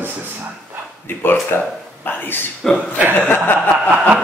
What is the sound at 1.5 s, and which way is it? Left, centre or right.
Speech, left.